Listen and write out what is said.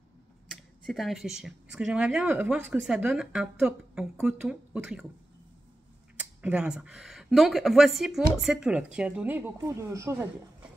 C'est à réfléchir. Parce que j'aimerais bien voir ce que ça donne un top en coton au tricot. On verra ça. Donc, voici pour cette pelote qui a donné beaucoup de choses à dire.